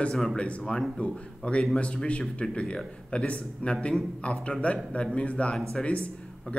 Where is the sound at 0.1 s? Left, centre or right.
Centre.